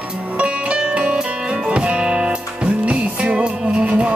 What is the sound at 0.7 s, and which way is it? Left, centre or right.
Music, right.